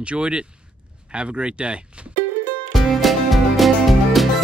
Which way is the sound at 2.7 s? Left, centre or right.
Centre.